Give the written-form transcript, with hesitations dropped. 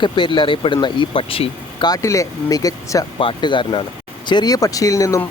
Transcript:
പേരിൽ അറിയപ്പെടുന്ന ഈ പക്ഷി കാട്ടിലെ മികച്ച പാട്ടുകാരനാണ്. ചെറിയ പക്ഷിയിൽ നിന്നും